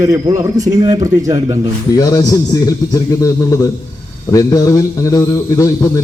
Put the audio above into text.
കയറിയപ്പോൾ അവർക്ക് സിനിമയുമായി പ്രത്യേകിച്ച് ഒരു ബന്ധമുണ്ട്. PR agency ഏൽപ്പിച്ചിരിക്കുന്നത് എന്നുള്ളത് അത് എന്റെ അറിവിൽ അങ്ങനെ ഒരു ഇത് ഇപ്പം.